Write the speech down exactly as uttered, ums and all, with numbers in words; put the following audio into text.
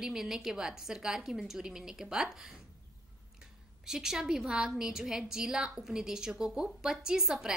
मिलने के बाद, सरकार की मंजूरी मिलने के बाद शिक्षा विभाग ने जो है जिला उपनिदेशकों को पच्चीस अप्रैल।